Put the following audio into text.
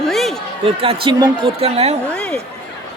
เฮ้ย เกิดการชิงมงกุฎกันแล้ว เฮ้ย